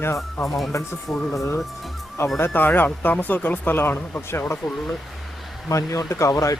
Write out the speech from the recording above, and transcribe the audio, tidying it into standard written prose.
ആ mountains full, അവിടെ താഴെ ആൾത്താമസമൊക്കെ ഉള്ള സ്ഥലമാണ്. പക്ഷെ അവിടെ ഫുള്ള് മഞ്ഞുകൊണ്ട് കവറായിട്ട്.